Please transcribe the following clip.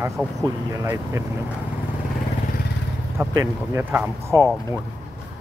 เขาคุยอะไรเป็นหรือเปล่า ถ้าเป็นผมจะถามข้อมูล